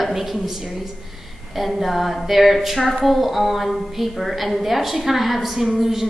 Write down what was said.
Making a series, and they're charcoal on paper, and they actually kind of have the same illusion.